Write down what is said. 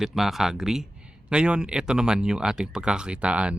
Ulit mga kaagri. Ngayon, ito naman yung ating pagkakakitaan.